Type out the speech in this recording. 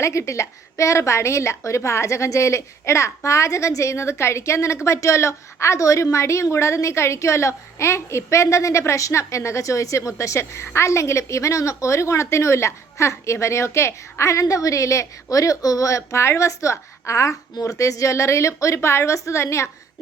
കിട്ടില്ല, വേറെ പണിയില്ല, ഒരു പാചകം ചെയ്യൽ. എടാ, പാചകം ചെയ്യുന്നത് കഴിക്കാൻ നിനക്ക് പറ്റുമല്ലോ, അതൊരു മടിയും കൂടാതെ നീ കഴിക്കുമല്ലോ. ഇപ്പം എന്താ നിന്റെ പ്രശ്നം എന്നൊക്കെ ചോദിച്ച് മുത്തശ്ശൻ. അല്ലെങ്കിലും ഇവനൊന്നും ഒരു ഗുണത്തിനുമില്ല. ഇവനെയൊക്കെ അനന്തപുരിയിലെ ഒരു പാഴ്വസ്തുവാ. ആ മൂർത്തീസ് ജ്വല്ലറിയിലും ഒരു പാഴ്വസ്തു തന്നെയാണ്.